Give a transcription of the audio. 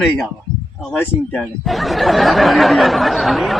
નહીં આવે, હવે ચિંતા નહીં.